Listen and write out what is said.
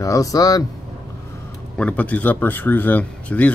Now, other side, we're gonna put these upper screws in. So these